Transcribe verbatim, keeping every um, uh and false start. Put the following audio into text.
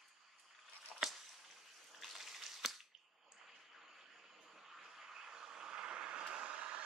(no speech)